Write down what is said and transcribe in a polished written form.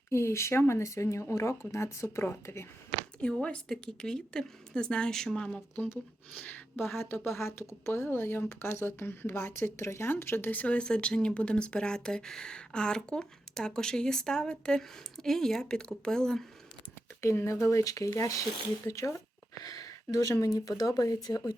І ще в мене сьогодні урок у нацсупротиві. І ось такі квіти. Знаю, що мама в клумбу багато-багато купила. Я вам показувала там 20 троянд вже десь висаджені. Будемо збирати арку, також її ставити. І я підкупила такий невеличкий ящик квіточок. Дуже мені подобається.